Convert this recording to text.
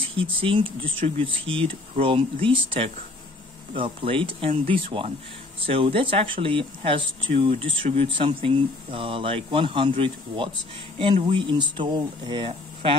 Heatsink distributes heat from this Tekplate and this one. So that actually has to distribute something like 100 watts, and we install a fan.